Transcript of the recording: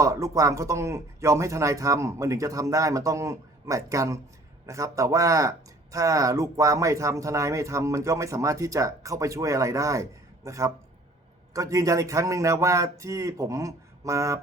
ลูกความเขาต้องยอมให้ทนายทำมันถึงจะทำได้มันต้องแมทกันนะครับ แต่ว่าถ้าลูกความไม่ทำทนายไม่ทำมันก็ไม่สามารถที่จะเข้าไปช่วยอะไรได้นะครับ ก็ยืนยันอีกครั้งหนึ่งนะว่าที่ผมมา